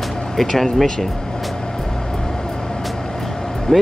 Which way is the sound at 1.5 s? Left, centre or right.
Centre.